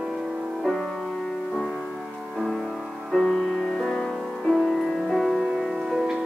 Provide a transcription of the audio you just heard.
(no speech)